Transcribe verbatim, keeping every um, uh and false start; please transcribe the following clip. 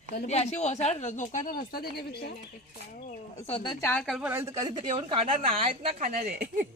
ती अशी ओसाड लोकांना रस्ता देण्यापेक्षा स्वतः चार कल्पना कधीतरी येऊन खाणार ना, आहेत ना खाणारे.